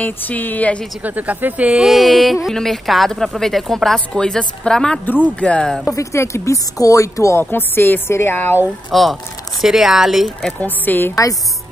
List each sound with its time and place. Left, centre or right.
0.0 s speech: left
1.0 s speech: right
1.9 s a woman's voice: centre
5.9 s speech: left
7.3 s speech: left
8.9 s speech: centre
10.6 s speech: left